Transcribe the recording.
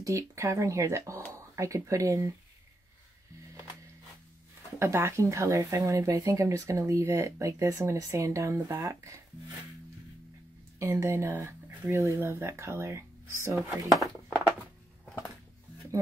Deep cavern here that, oh, I could put in a backing color if I wanted, but I think I'm just going to leave it like this. I'm going to sand down the back. And then I really love that color. So pretty.